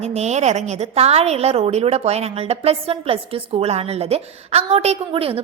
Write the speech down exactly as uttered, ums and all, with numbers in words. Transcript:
നേരെ ഇറങ്ങിയത് താഴെയുള്ള റോഡിലൂടെ പോയ ഞങ്ങളുടെ plus one plus two സ്കൂളാണുള്ളത്. അങ്ങോട്ടേക്കും കൂടി ഒന്ന്.